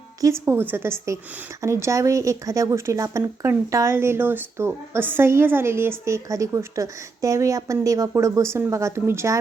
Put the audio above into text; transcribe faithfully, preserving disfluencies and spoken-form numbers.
नक्कीच पोहोचत असते. आणि ज्यावेळी एखाद्या गोष्टीला आपण कंटाळलेलो असतो, असह्य झालेली असते एखादी गोष्ट, त्यावेळी आपण देवापुढं बसून बघा, तुम्ही ज्या.